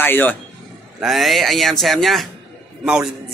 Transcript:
Này rồi. Đấy, anh em xem nhá. Màu.